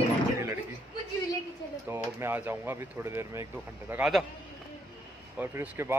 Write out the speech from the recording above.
मामा की लड़की। तो मैं आ जाऊँगा अभी थोड़ी देर में, 1-2 घंटे तक आ जा। और फिर उसके बाद।